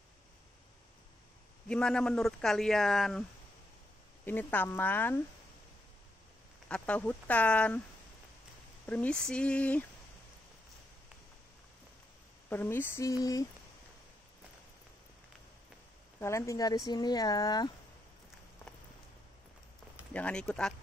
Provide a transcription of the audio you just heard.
Gimana menurut kalian? Ini taman atau hutan? Permisi. Permisi. Kalian tinggal di sini ya. Jangan ikut aku.